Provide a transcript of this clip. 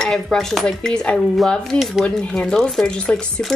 I have brushes like these. I love these wooden handles. They're just like super